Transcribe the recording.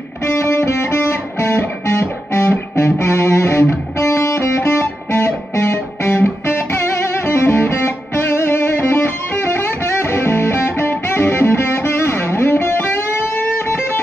(no speech)